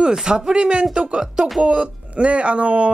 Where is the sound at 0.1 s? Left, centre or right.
Right.